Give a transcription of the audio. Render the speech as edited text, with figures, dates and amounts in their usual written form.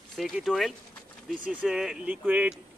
Shake it well. This is a liquid.